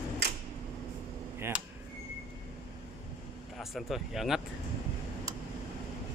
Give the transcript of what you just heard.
Yan. Taas lang to, iangat.